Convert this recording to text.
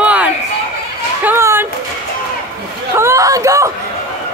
Come on. Come on. Come on, go.